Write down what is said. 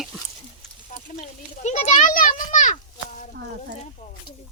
ఇంకా చాలు అమ్మమ్మ. సరే.